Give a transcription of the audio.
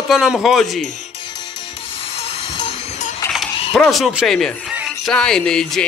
To nam chodzi. Proszę uprzejmie. Czajny dzień.